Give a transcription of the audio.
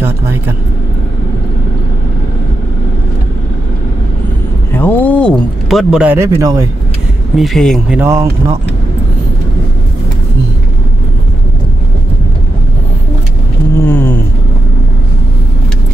ອດໄວ້ກັນ. ໂອ້ ເປີດບໍ່ໄດ້ເດ້ພີ່ນ້ອງເອີຍ ມີເພງພີ່ນ້ອງເນາະ.